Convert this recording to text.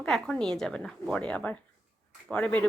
এখন নিয়ে যাবে না, পরে আবার পরে বেরোবে।